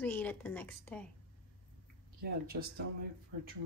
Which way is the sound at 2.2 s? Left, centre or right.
Right.